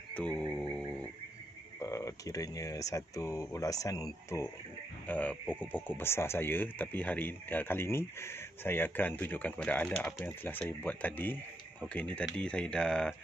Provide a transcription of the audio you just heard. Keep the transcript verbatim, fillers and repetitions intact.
Tu uh, kiranya satu ulasan untuk uh, pokok-pokok besar saya. Tapi hari uh, kali ini saya akan tunjukkan kepada anda apa yang telah saya buat tadi. Okey, ini tadi saya dah.